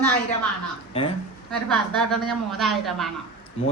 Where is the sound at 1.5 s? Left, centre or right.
Centre.